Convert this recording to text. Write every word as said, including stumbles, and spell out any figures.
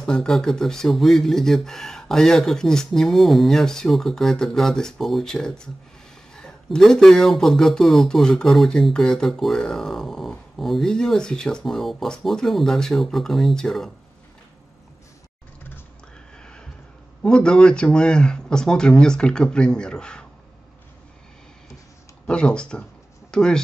Как это все выглядит. А я как не сниму, у меня все какая-то гадость получается. Для этого я вам подготовил тоже коротенькое такое видео. Сейчас мы его посмотрим, дальше я его прокомментирую. Вот давайте мы посмотрим несколько примеров. Пожалуйста. То есть